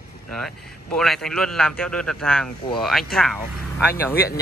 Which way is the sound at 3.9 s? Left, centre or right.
Left.